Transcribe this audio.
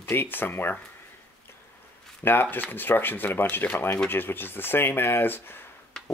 Date somewhere. Not just instructions in a bunch of different languages, which is the same as